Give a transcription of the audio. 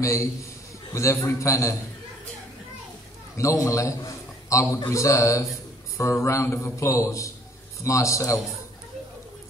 Me with every penny. Normally, I would reserve for a round of applause for myself.